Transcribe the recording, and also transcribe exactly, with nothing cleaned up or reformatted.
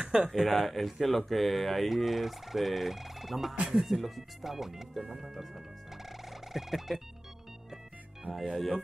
Era el que lo que ahí, este... No mames, el ojito está bonito, no mames. Ah, ya, ya.